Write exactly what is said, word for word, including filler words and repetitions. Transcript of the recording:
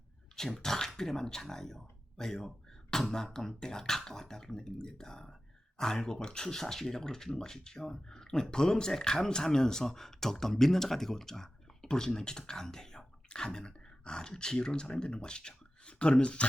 지금 특별히 많잖아요. 왜요? 그만큼 때가 가까웠다 그런 얘기입니다. 알고 그걸 추수하시려고 그러시는 것이죠. 범사에 감사하면서 더욱더 믿는 자가 되고자 부르짖는 기도 가운데요. 하면은 아주 지혜로운 사람이 되는 것이죠. 그러면서.